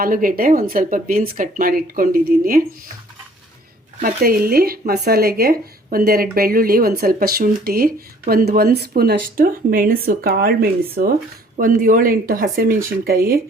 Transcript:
ಆಲೂಗೆಡ್ಡೆ, ಒಂದು ಸ್ವಲ್ಪ ಬೀನ್ಸ್ ಕಟ್ ಮಾಡಿ ಇಟ್ಕೊಂಡಿದ್ದೀನಿ. ಮತ್ತು ಇಲ್ಲಿ ಮಸಾಲೆಗೆ ಒಂದೆರಡು ಬೆಳ್ಳುಳ್ಳಿ, ಒಂದು ಸ್ವಲ್ಪ ಶುಂಠಿ, ಒಂದು ಸ್ಪೂನಷ್ಟು ಮೆಣಸು, ಕಾಳು ಮೆಣಸು, ಒಂದು 7-8 ಹಸಿಮೆಣ್ಸಿನ್ಕಾಯಿ.